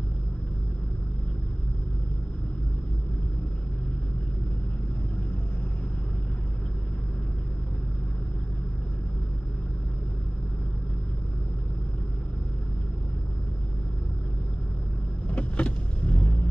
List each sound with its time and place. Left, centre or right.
15.2 s vehicle: left